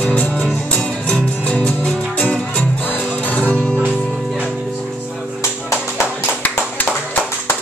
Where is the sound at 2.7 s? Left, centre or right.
Left.